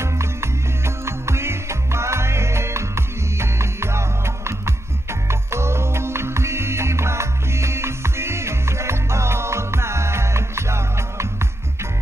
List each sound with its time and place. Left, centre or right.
0.0 s music: right